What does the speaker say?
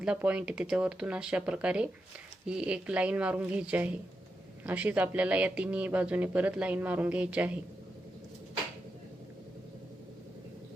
Point त्याच्यावरतून अशा प्रकारे ही एक लाईन मारून घ्यायची आहे. अशीच आपल्याला या तिन्ही बाजूने परत लाईन मारून घ्यायची आहे.